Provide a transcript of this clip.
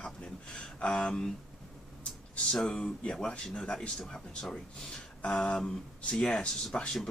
Happening. So yeah, well actually no, that is still happening, sorry. So yeah, so Sebastian.